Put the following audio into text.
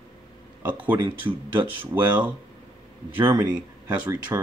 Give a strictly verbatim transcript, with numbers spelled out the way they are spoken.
According to Deutsche Welle, Germany has returned.